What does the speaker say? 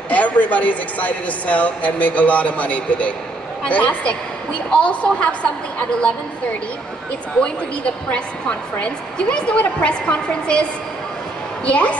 Everybody's excited to sell and make a lot of money today. Fantastic. We also have something at 11:30. It's going to be the press conference. Do you guys know what a press conference is? Yes?